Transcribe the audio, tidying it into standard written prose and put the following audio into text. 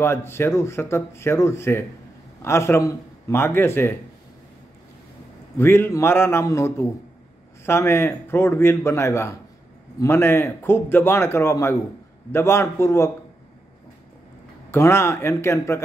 વિવાદ શરૂ, સતત શરૂ જ છે. આશ્રમ માગે છે. વિલ મારા નામનું હતું, સામે ફ્રોડ will બનાવ્યા. મને ખૂબ દબાણ કરવામાં આવ્યું. દબાણપૂર્વક ઘણા એનકેન પ્રકાર.